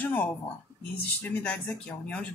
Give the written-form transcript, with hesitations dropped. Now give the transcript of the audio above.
De novo, ó, minhas extremidades aqui, a união de